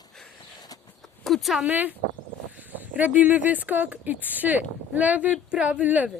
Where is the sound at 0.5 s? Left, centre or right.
Left.